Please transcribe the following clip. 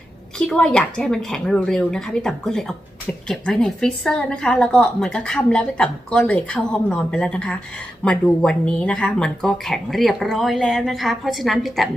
คิดว่าอยากจะให้มันแข็งเร็วๆนะคะพี่แต๋มก็เลยเอาไปเก็บไว้ใน freezer นะคะ แล้วก็มันก็ค่ำแล้วพี่แต๋มก็เลยเข้าห้องนอนไปแล้วนะคะ มาดูวันนี้นะคะ มันก็แข็งเรียบร้อยแล้วนะคะ เพราะฉะนั้นพี่แต๋ม